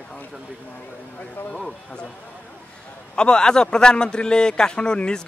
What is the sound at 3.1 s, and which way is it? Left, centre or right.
A man's voice, centre.